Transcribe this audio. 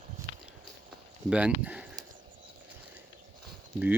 Ben büyük.